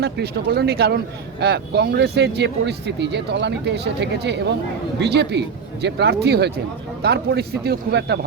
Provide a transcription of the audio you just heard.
না কৃষ্ণ কল্যাণী, কারণ কংগ্রেসের যে পরিস্থিতি, যে তলানিতে এসে ঠেকেছে এবং বিজেপি যে প্রার্থী হয়েছেন তার পরিস্থিতিও খুব একটা ভালো।